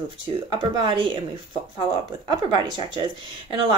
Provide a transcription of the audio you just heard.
to upper body and we follow up with upper body stretches. And a lot